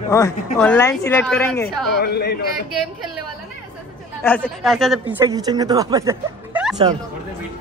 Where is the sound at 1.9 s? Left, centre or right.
Left.